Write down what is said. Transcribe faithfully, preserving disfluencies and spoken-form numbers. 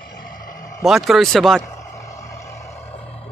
बात करो इससे बात।